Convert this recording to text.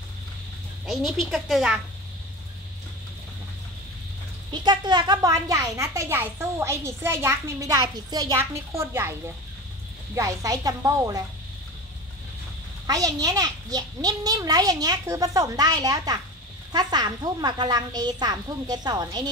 ไอ้นี่พริกกระเกลือ พริกกระเกลือก็บอนใหญ่นะแต่ใหญ่สู้ไอ้ผีเสื้อยักษ์นี่ไม่ได้ผีเสื้อยักษ์นี่โคตรใหญ่เลย ใหญ่ไซส์จัมโบ้เลย ถ้าอย่างเงี้ยเนี่ยนิ่มๆแล้วอย่างเงี้ยคือผสมได้แล้วจ้ะถ้า3 ทุ่มมากำลังดี3 ทุ่มเกสรไอ้นี่